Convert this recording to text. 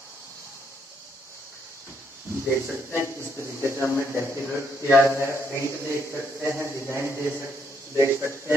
देख सकते हैं किस तरीके से हमने डेकोरेट किया है, पेंट देख सकते हैं, डिजाइन देख सकते हैं।